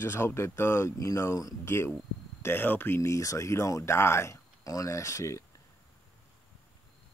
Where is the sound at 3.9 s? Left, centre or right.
Left.